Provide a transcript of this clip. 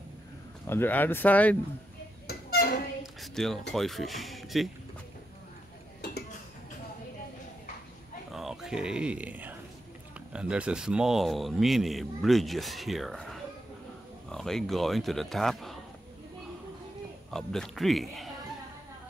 On the other side, still koi fish. See? Okay. And there's a small mini bridges here. Okay, going to the top of the tree.